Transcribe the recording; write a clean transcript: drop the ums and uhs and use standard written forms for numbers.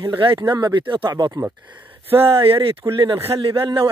لغاية لما بيتقطع بطنك. فيا ريت كلنا نخلي بالنا.